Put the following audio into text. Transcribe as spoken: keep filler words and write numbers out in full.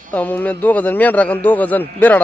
तर मग मी दोघं जण मेंढरा आणि दोघं जण बिराडा.